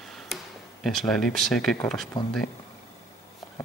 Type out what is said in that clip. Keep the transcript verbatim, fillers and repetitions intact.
Es la elipse que corresponde.